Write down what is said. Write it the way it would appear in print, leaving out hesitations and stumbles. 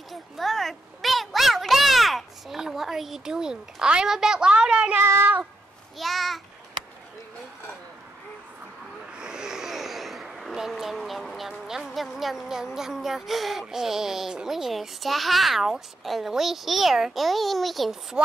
More, bit louder. Say, what are you doing? I'm a bit louder now. Yeah. Yum, yum, yum, yum, yum, yum, yum, yum, yum, yum. And we are the house, and we here, and we can fly.